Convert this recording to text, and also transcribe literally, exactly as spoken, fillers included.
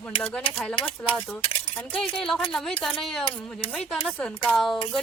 म्हणलं गणे खायला मस्त लागतो. आणि काही काही लोकांना माहित नाही, म्हणजे माहित नसन का.